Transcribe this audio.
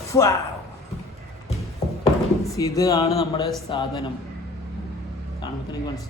ഇതാണ് നമ്മുടെ സാധനം. കാണുമ്പോൾ എനിക്ക് മനസ്സിലാവും.